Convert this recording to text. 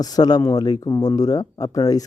আসসালামু আলাইকুম বন্ধুরা, আপনারা।